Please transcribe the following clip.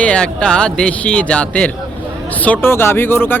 একটা দেশি জাতের ছোট গাভী গরু। কাকা।